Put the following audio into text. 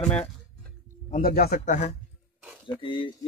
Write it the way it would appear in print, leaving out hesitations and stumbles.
में अंदर जा सकता है, जो कि।